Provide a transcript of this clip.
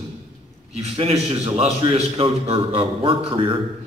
He finished his illustrious work career.